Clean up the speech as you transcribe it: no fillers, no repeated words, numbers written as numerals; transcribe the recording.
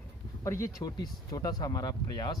और ये छोटा सा हमारा प्रयास।